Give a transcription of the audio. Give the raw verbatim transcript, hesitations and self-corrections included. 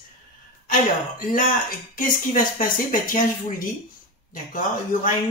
Alors là, qu'est-ce qui va se passer? Ben tiens, je vous le dis, d'accord? Il y aura une